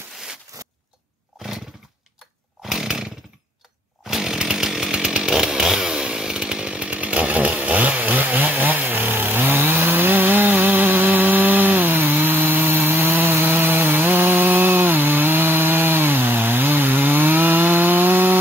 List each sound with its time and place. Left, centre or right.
0.5 s a sound: right
2.6 s chainsaw: centre
4.1 s chainsaw: centre; by 18.4 s right